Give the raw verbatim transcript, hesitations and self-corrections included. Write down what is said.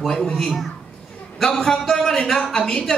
Buai u hi. Gam khang toy manina ami te.